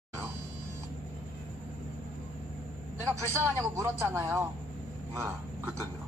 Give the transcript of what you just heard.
내가 불쌍하냐고 물었잖아요. 네, 그땐요.